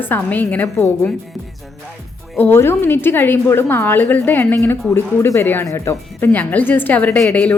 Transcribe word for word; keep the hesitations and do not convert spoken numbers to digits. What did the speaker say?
സമയം ഇങ്ങനെ പോകും. ഓരോ മിനിറ്റ് കഴിയുമ്പോഴും ആളുകളുടെ എണ്ണം ഇങ്ങനെ കൂടിക്കൂടി വരികയാണ് കേട്ടോ. അപ്പം ഞങ്ങൾ ജസ്റ്റ് അവരുടെ ഇടയിലൂടെ.